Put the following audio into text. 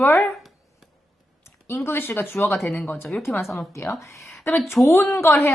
English가 주어가 되는 거죠. 이렇게만 써놓을게요. 그다음에 좋은 걸 해야.